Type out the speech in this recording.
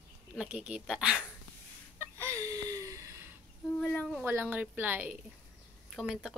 Nakikita. Walang reply. Comment ako.